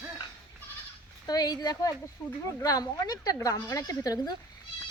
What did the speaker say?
তো এই যে দেখো একটা সুদূর গ্রাম, অনেকটা গ্রাম, অনেকটা ভিতরে কিন্তু।